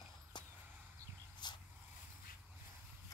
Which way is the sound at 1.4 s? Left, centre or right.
Left.